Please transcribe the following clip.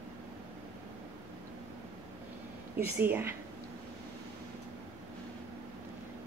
You see,